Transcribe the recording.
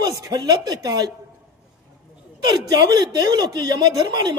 दिवस घडलं ते काय, तर ज्यावेळी देवलोकी यमधर्म आणि